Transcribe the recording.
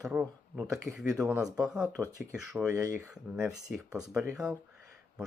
Таро. Ну, таких відео у нас багато, тільки що я їх не всіх позберігав.